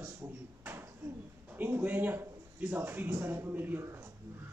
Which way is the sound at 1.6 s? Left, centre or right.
Right.